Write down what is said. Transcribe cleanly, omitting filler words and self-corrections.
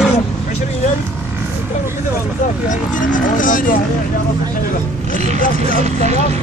20,000.